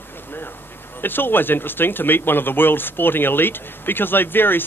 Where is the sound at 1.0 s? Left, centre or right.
Left.